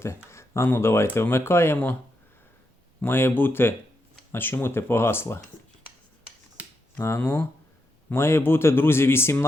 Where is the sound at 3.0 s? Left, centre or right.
Left.